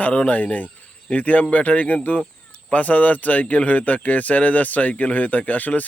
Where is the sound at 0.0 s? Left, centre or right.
Left.